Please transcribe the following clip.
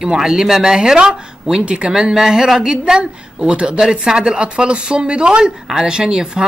معلمة ماهرة، وانت كمان ماهرة جدا، وتقدري تساعد الأطفال الصم دول علشان يفهموا.